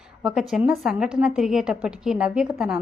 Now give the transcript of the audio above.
ఒక చిన్న సంఘటన తిరిగేటప్పటికీ నవ్యకు తన.